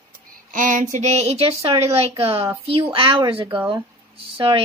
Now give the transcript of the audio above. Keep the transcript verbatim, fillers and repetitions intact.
And today, it just started like a few hours ago. Sorry.